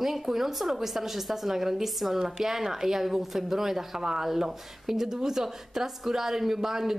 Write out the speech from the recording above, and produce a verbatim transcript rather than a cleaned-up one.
In cui non solo quest'anno c'è stata una grandissima luna piena e io avevo un febbrone da cavallo, quindi ho dovuto trascurare il mio bagno.